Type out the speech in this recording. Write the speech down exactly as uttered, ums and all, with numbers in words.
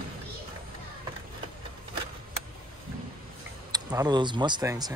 A lot of those Mustangs.